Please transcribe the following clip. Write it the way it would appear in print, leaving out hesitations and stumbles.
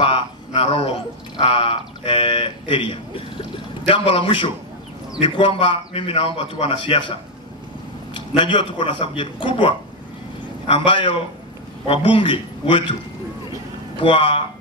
Na Rolong area. Jambo la mwisho ni kwamba mimi naomba tu wanasiasa, najua tuko na subject kubwa ambayo wabunge wetu kwa.